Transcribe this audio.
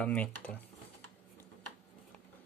Ammette.